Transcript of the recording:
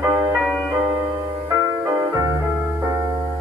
(no speech)